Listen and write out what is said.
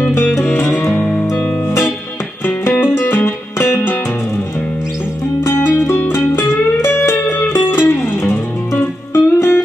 (no speech)